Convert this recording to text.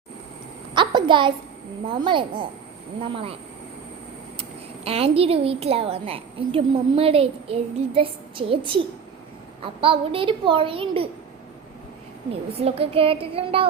അപ്പം ഗായ്സ്, നമ്മളിന്ന് നമ്മളെ ആൻറ്റിയുടെ വീട്ടിലാണ് വന്നത്, എന്റെ മമ്മയുടെ എൽഡസ്റ്റ് ചേച്ചി. അപ്പം അവിടെ ഒരു പുഴയുണ്ട്, ന്യൂസിലൊക്കെ കേട്ടിട്ടുണ്ടാവും.